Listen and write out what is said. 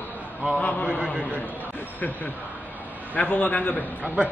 啊，可以可以可以可以。来，峰哥干个杯。干杯。